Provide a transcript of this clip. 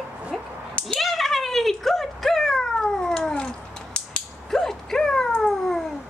Yay! Good girl! Good girl!